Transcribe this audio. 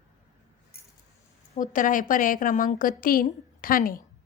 उत्तर आहे पर्याय क्रमांक 3, ठाणे.